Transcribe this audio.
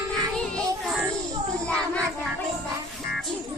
नाही एकही तुला माझा पैसा.